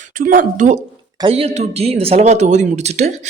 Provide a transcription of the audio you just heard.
சும்மா கையை தூக்கி இந்த செலவாத்து ஓதி முடிச்சுட்டு.